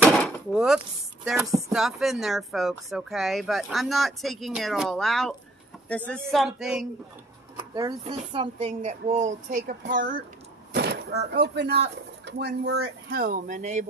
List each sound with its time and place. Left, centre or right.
0.0 s chopping: centre
1.2 s speech: centre
7.7 s speech: centre
9.6 s speech: right
13.1 s speech: right